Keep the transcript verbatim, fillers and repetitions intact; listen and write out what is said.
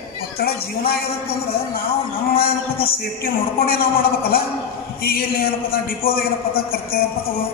ಒತ್ತಡ ಜೀವನ ಆಗ್ಯದ ಅಂತಂದ್ರೆ ನಾವು ನಮ್ಮ ಏನಪ್ಪ ಸೇಫ್ಟಿ ನೋಡ್ಕೊಂಡೇ ನಾವು ಮಾಡ್ಬೇಕಲ್ಲ. ಈಗ ಇಲ್ಲಿ ಏನಪ್ಪ ಡಿಪೋದಾಗ ಏನಪ್ಪ ಕರ್ತವ್ಯ ಏನಪ್ಪ.